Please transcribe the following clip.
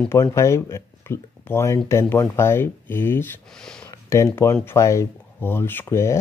10.5 point 10.5 is 10.5 whole square.